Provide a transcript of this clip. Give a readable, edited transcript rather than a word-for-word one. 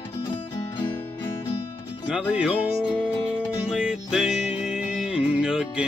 Now the only thing a